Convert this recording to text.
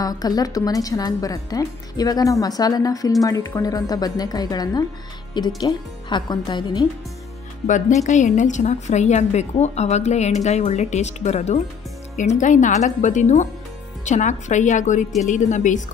Colour ತುಂಬಾ ಚೆನ್ನಾಗಿ ಬರುತ್ತೆ. ಇವಾಗ ನಾವು ಮಸಾಲೆನ ಫಿಲ್ ಮಾಡಿ ಇಟ್ಕೊಂಡಿರೋಂಥ ಬದನೆಕಾಯಿಗಳನ್ನು ಇದಕ್ಕೆ ಹಾಕ್ಕೊತಾ ಇದ್ದೀನಿ. ಬದನೆಕಾಯಿ ಎಣ್ಣೆಲಿ ಚೆನ್ನಾಗಿ ಫ್ರೈ ಆಗಬೇಕು, ಆವಾಗಲೇ ಎಣ್ಗಾಯಿ ಒಳ್ಳೆ ಟೇಸ್ಟ್ ಬರೋದು. ಎಣ್ಗಾಯಿ ನಾಲ್ಕು ಬದಿನೂ ಚೆನ್ನಾಗಿ ಫ್ರೈ ಆಗೋ ರೀತಿಯಲ್ಲಿ ಇದನ್ನು.